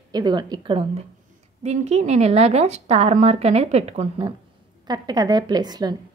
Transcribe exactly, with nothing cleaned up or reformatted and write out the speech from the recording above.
ఇదిగో ఇక్కడ ఉంది. దీనికి నేను ఇలాగా స్టార్ మార్క్ అనేది పెట్టుకుంటున్నాను కరెక్ట్గా అదే ప్లేస్లోని.